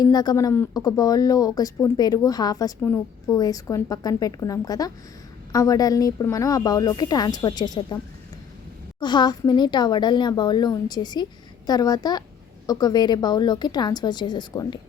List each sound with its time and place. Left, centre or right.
0.0 s speech: centre